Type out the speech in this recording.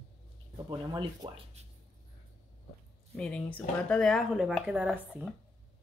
Lo ponemos a licuar. Miren, y su pata de ajo le va a quedar así.